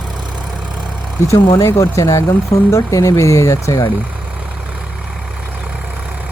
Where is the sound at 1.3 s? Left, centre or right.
Left.